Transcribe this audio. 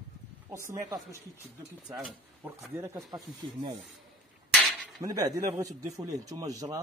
والسميطات باش كيتشدوا كيتعاون، والقصديره كتبقى تمشي هنايا. من بعد الا بغيتو تضيفوا ليه نتوما الجرار.